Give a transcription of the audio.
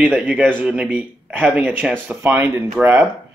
That you guys are going to be having a chance to find and grab.